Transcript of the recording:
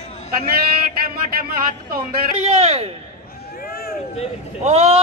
कन्नै टैमा टैमा हत्थ धोंदे रहिए। ओ।